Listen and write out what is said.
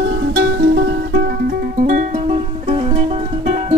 (no speech)